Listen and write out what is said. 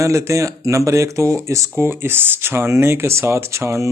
लेते हैं। नंबर 1 तो इसको इस छानने के साथ छानना।